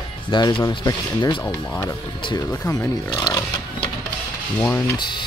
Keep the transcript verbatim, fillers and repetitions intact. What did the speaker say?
That is unexpected. And there's a lot of them too. Look how many there are. One,